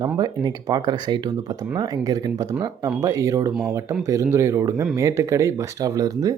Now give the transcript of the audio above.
நம்ம இன்றைக்கி பார்க்குற சைட் வந்து பார்த்தோம்னா எங்கே இருக்குதுன்னு பார்த்தோம்னா நம்ம ஈரோடு மாவட்டம் பெருந்துறை ரோடுங்க. மேட்டுக்கடை பஸ் ஸ்டாப்லேருந்து.